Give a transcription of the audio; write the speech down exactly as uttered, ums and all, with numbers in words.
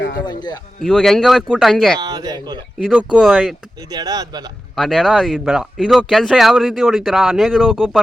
ಇವಾಗ ಹೆಂಗವೆ ಕೂಟ ಹಂಗೆ. ಅದೇ ಕೋಲು. ಇದು ಕೋ ಇದು ಎಡ, ಅದ್ ಬಲ. ಅದೆಲ್ಲ ಇದು ಬೇಡ. ಇದು ಕೆಲಸ ಯಾವ ರೀತಿ ಹೊಡಿತೀರಾ? ನೇಗಿಲು ಕೂಪರ್.